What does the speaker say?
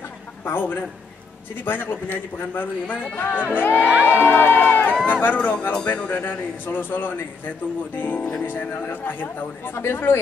Mau benar. Sini banyak loh penyanyi Pekanbaru nih. Mana? Pekanbaru dong kalau band udah ada nih, solo-solo nih. Saya tunggu di Indonesia Idol akhir tahun ini. Sambil flu ya.